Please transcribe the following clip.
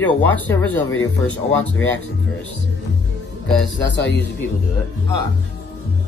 Watch the original video first or watch the reaction first. Because that's how usually people do it.